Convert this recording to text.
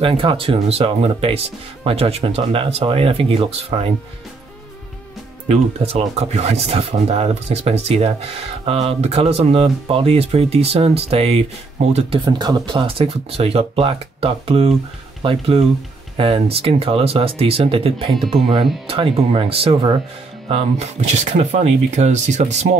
And cartoons, so I'm going to base my judgment on that. So I think he looks fine. Ooh, that's a lot of copyright stuff on that. I wasn't expecting to see that. The colors on the body is pretty decent. They molded different color plastic. So you got black, dark blue, light blue, and skin color, so that's decent. They did paint the boomerang, tiny boomerang silver, which is kind of funny because he's got the small